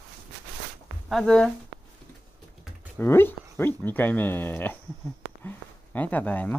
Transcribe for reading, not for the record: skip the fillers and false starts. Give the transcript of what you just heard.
あず。うい、うい、2回目。はい、ただいま。